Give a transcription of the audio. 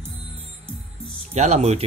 Giá là 10 triệu.